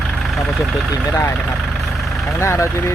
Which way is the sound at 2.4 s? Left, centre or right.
Left.